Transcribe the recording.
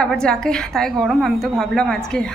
আবার যাকে তাই গরম। আমি তো ভাবলাম আজকে।